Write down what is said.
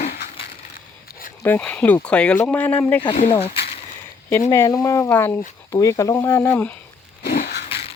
เบิ่งลูกข่อยก็ลงมานำเด้อค่ะพี่น้อง เห็นแม่ลงมาหว่านปุ๋ยก็ลงมานำ